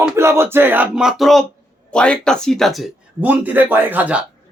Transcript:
Fill up হচ্ছে আর মাত্র কয়েকটা সিট আছে, গুনতিতে কয়েক হাজার।